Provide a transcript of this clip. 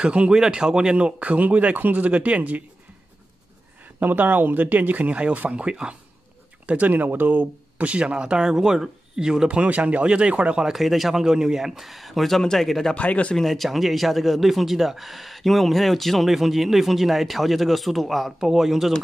可控硅的调光电路，可控硅在控制这个电机。那么当然，我们的电机肯定还有反馈啊，在这里呢我都不细讲了啊。当然，如果有的朋友想了解这一块的话呢，可以在下方给我留言，我会专门再给大家拍一个视频来讲解一下这个内风机的。因为我们现在有几种内风机，内风机来调节这个速度啊，包括用这种。